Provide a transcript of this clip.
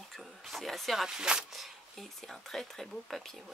Donc c'est assez rapide. Et c'est un très très beau papier.